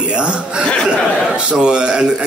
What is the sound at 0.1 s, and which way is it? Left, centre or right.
A man's voice, right.